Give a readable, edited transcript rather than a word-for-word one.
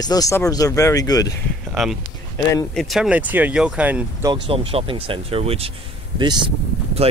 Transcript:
Those suburbs are very good. And then it terminates here at Yokine Dog Swamp Shopping Center, which this place